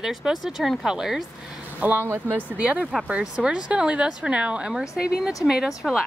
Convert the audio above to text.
They're supposed to turn colors along with most of the other peppers, so we're just going to leave those for now, and we're saving the tomatoes for last.